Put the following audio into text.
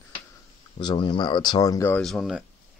It was only a matter of time, guys, wasn't it?